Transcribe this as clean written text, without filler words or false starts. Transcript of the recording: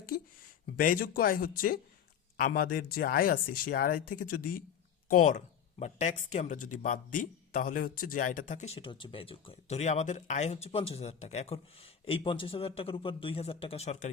কি? ব্যয়যোগ্য আয় হচ্ছে আমাদের যে আয় আছে সেই আয় থেকে যদি কর বা ট্যাক্সকে আমরা যদি বাদ দিই, তাহলে হচ্ছে যে আয়টা থাকে সেটা হচ্ছে ব্যয়যোগ্য আয়। ধরি আমাদের আয় হচ্ছে 50,000 টাকা। এখন এই 50,000 টাকার উপর 2,000 টাকা সরকারি।